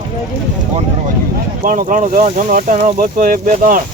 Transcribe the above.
92, 93, 54, 96, 98, 9, 200, 1, 2, 3.